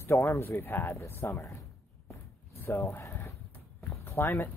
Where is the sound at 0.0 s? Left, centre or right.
Left.